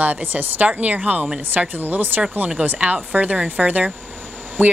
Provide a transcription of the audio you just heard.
It says start near home, and it starts with a little circle and it goes out further and further. We